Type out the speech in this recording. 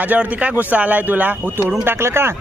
माझ्यावरती का गुस्सा आलाय तुला? हो, तोडून टाकलं का?